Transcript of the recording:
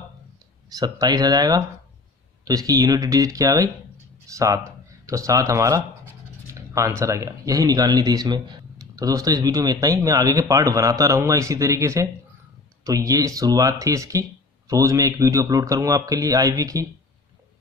27 आ जाएगा। तो इसकी यूनिट डिजिट क्या आ गई, 7। तो 7 हमारा आंसर आ गया, यही निकालनी थी इसमें। तो दोस्तों इस वीडियो में इतना ही, मैं आगे के पार्ट बनाता रहूँगा इसी तरीके से। तो ये शुरुआत थी इसकी, रोज़ मैं एक वीडियो अपलोड करूँगा आपके लिए आईवी की।